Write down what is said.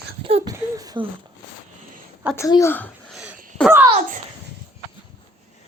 Hadi oturuyorsun. Atılıyor. Pat!